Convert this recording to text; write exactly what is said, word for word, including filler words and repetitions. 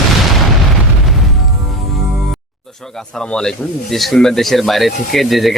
দর্শক, আসসালামু আলাইকুম। দেশ কিংবা দেশের বাইরে থেকে যে যেখানে।